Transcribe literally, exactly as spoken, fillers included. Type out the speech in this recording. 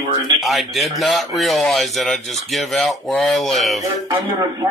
I did not realize that I just give out where I live.